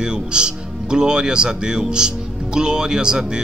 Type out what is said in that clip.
Deus, glórias a Deus, glórias a Deus.